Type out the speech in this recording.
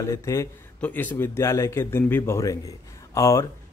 थे तो इस विद्यालय के दिन भी बहुरेंगे और।